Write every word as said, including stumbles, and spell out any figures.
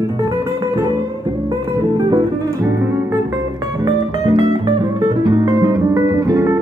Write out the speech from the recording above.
(no speech)